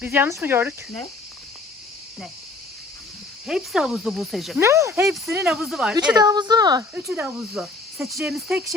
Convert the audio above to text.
Biz yanlış mı gördük? Ne? Ne? Hepsi havuzlu Buse'cim. Ne? Hepsinin havuzu var. Üçü de havuzlu mu? Üçü de havuzlu. Seçeceğimiz tek şey.